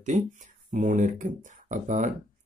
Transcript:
3 இருக்குது. அப்போ